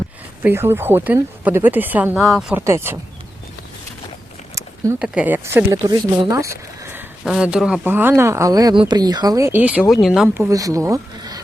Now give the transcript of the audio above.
Приїхали в Хотин подивитися на фортецю. Ну, таке, як все для туризму у нас. Дорога погана, але ми приїхали, і сьогодні нам повезло.